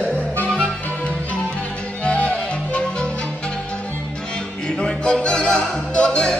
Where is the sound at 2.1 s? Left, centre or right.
Left.